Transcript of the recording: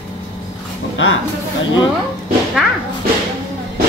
Qab. Qab.